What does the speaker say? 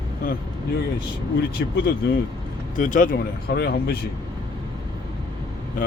여기 우리 집보다 더 자주 오네. 하루에 한 번씩.